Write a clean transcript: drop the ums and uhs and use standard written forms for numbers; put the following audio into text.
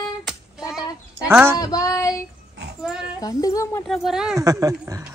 டாடா பாய். கண்டுக்கவே மாட்டா போறேன்.